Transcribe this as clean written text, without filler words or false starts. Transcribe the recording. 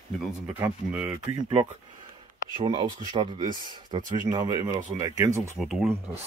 Mit unserem bekannten Küchenblock schon ausgestattet ist. Dazwischen haben wir immer noch so ein Ergänzungsmodul. Das